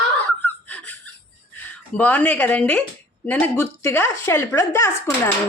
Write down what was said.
బాగున్నాయి కదండి. నేను గుర్తుగా షెల్ఫ్లో దాచుకున్నాను.